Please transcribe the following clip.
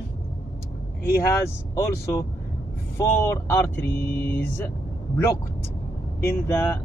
He has also four arteries blocked in the